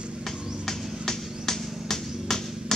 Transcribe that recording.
(no speech)